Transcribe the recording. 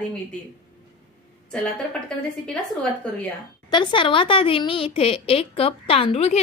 मिळतील. चला तर पटकन रेसिपीला सुरुवात करूया. तर सर्वात आधी मी इथे 1 कप तांदूळ.